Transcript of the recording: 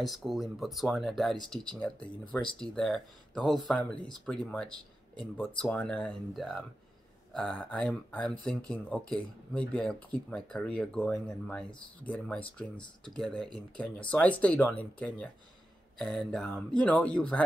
School in Botswana. Dad is teaching at the university there. The whole family is pretty much in Botswana, and I'm thinking, okay, maybe I'll keep my career going and getting my strings together in Kenya. So I stayed on in Kenya, and you know,